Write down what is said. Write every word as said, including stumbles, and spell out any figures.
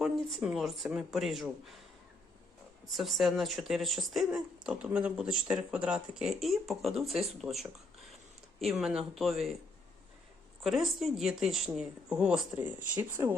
Цими ножицями поріжу це все на чотири частини, тобто в мене буде чотири квадратики, і покладу в цей судочок. І в мене готові корисні, дієтичні, гострі чіпси.